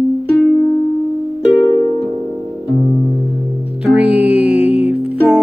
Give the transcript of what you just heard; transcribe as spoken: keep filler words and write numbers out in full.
Three, four.